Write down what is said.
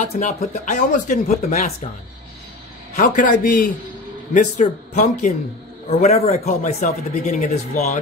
To not put the, I almost didn't put the mask on. How could I be Mr. Pumpkin or whatever I called myself at the beginning of this vlog?